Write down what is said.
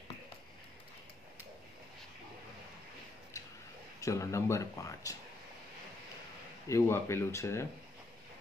ચલો, નંબર 5 એવું આપેલું છે.